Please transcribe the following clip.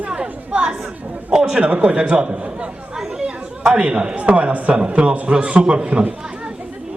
Молодчина, виходь, як звати? Аліна, вставай на сцену. Ти у нас вже супер фінал.